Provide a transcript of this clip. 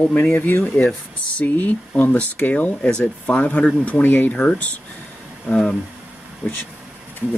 Many of you, if C on the scale is at 528 hertz, which I'm going